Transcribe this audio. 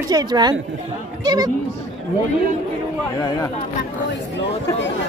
Change, man. Give it. Ayan na, ayan na.